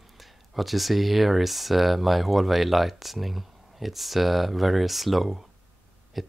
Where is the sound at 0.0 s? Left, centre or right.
Centre.